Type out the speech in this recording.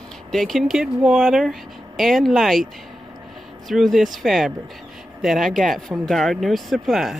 They can get water and light through this fabric that I got from Gardener's Supply.